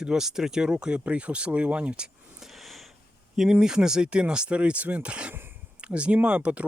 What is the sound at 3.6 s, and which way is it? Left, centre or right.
Speech, centre.